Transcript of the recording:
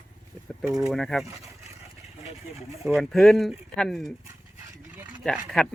ปิดประตูนะครับ ส่วนพื้นท่านจะขัด